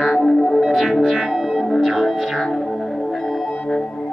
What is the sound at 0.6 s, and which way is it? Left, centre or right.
Music, centre.